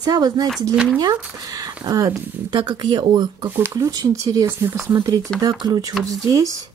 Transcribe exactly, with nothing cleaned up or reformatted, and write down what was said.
Вы знаете, для меня, так как я... Ой, какой ключ интересный, посмотрите, да, ключ вот здесь.